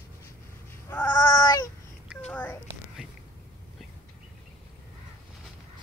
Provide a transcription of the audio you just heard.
はい。